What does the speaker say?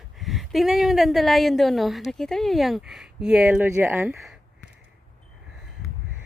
Tingnan yung dandelion doon, no? Nakita niyo yung yellow dyan?